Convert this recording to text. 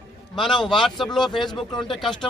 మనం వాట్సాప్లో, ఫేస్బుక్లో ఉంటే కష్టం.